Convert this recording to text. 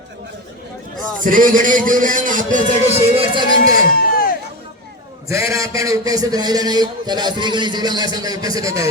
श्री गणेश दिवलांग आपल्यासाठी शेवटचा मिनिट आहे. जर आपण उपस्थित राहिला नाही, चला, श्री गणेश दिवलांग हा संघ उपस्थित होत आहे.